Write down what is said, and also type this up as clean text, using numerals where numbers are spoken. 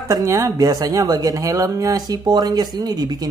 Karakternya biasanya bagian helmnya si Power Rangers ini dibikin.